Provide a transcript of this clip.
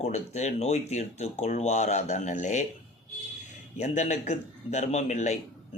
கொடுத்து நோய் தீர்த்து கொள்வாரதனாலே எந்தனுக்கு தர்மம் இல்லை.